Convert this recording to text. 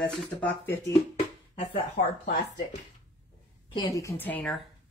That's just $1.50. That's that hard plastic candy container.